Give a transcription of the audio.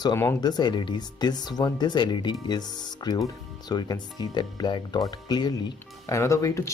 So among these LEDs, this LED is screwed, so you can see that black dot clearly. Another way to